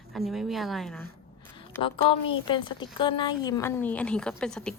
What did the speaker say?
อันนี้ไม่มีอะไรนะ แล้วก็มีเป็นสติกเกอร์หน้ายิ้มอันนี้ อันนี้ก็เป็นสติก